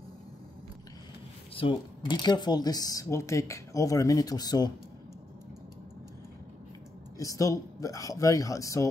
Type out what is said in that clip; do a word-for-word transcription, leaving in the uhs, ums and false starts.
So be careful, this will take over a minute or so. It's still very hot, so.